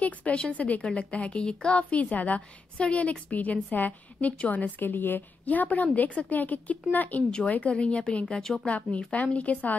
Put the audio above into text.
Expression से देखकर लगता है कि ये काफ़ी ज़्यादा सरियल एक्सपीरियंस है निक जोनस के लिए। यहाँ पर हम देख सकते हैं कि कितना इंजॉय कर रही हैं प्रियंका चोपड़ा अपनी फैमिली के साथ।